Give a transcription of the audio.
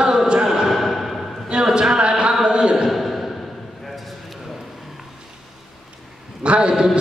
Jecelahay inaanu jecelahay, maxaa laga yidhaa? Maxay?